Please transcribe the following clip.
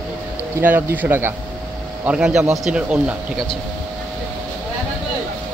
3200 টাকা, অর্গানজা মসলিনের ওড়না, ঠিক আছে।